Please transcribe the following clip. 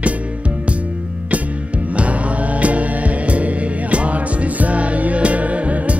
My heart's desire.